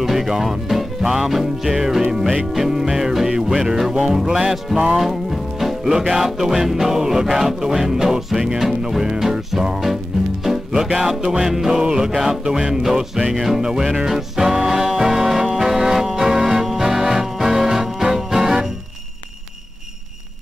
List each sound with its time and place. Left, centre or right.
0.0 s music: centre